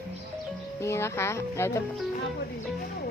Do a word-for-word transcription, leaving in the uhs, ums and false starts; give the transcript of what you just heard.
นี่นะคะเราจะ